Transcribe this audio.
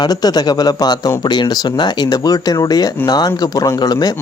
அடுத்த தகவலை பார்த்தோம் அப்படின்னு சொன்னால், இந்த வீட்டினுடைய 4 புறங்களுமே